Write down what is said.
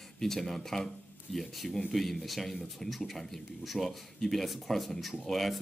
并且呢，它也提供对应的相应的存储产品，比如说 EBS 块存储、OS。